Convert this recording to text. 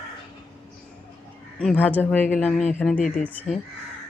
ভাজা হয়ে গেলে আমি এখানে দিয়ে দিচ্ছি।